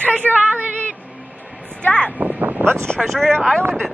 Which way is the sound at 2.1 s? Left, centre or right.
Right.